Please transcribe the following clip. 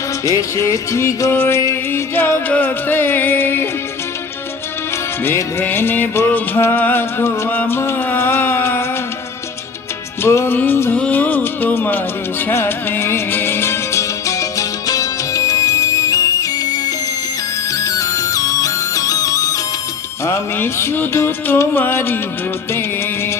এসেছি গো এই জগতে, বেঁধে নেব ভাগ্য আমার বন্ধু তোমার সাথে। আমি শুধু তোমারই হতে।